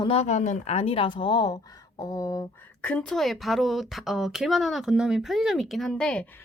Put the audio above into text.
번화가는 아니라서 근처에 바로 길만 하나 건너면 편의점이 있긴 한데.